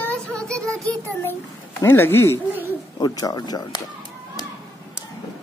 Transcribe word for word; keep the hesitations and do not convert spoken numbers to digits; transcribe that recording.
मुझे लगी तो नहीं। नहीं लगी? नहीं। उठ जाओ उठ जाओ उठ जाओ।